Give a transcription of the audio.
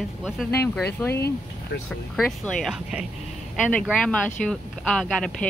What's his name? Grizzly? Chrisley. Chrisley, okay. And the grandma, she got a pig.